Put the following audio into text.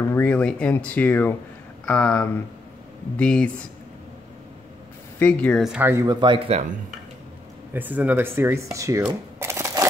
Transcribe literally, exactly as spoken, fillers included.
Really into um, these figures how you would like them. This is another series two.